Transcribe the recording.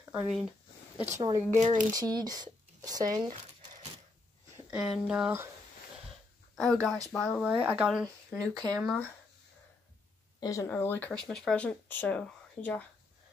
I mean, it's not a guaranteed thing. And, oh guys, by the way, I got a new camera. It's an early Christmas present, so yeah.